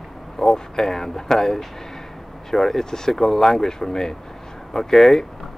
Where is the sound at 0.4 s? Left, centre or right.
Centre.